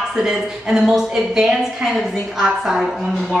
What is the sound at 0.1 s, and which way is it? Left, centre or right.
A woman's voice, centre.